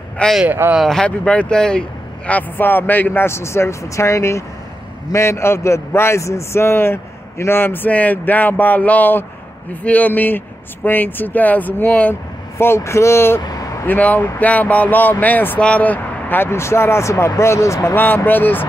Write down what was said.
Hey, happy birthday, Alpha Phi Omega National Service Fraternity, Men of the Rising Sun, you know what I'm saying? Down by Law, you feel me? Spring 2001, Folk Club, you know, Down by Law, Manslaughter. Happy shout out to my brothers, my line brothers.